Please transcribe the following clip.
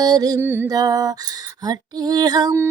ರಿಂದ. ಅಟ್ಟಿಹಂ.